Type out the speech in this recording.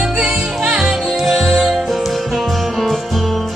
Behind your eyes.